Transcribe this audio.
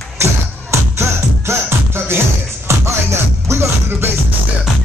Clap, clap, clap, clap your hands. All right, now, we're gonna do the basic step.